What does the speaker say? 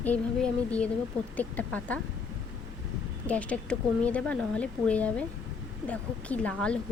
এইভাবেই আমি দিয়ে দেবো প্রত্যেকটা পাতা। গ্যাসটা একটু কমিয়ে দেবা, নাহলে পুড়ে যাবে। দেখো কি লাল।